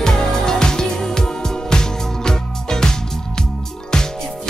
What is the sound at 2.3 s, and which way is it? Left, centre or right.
Music, centre.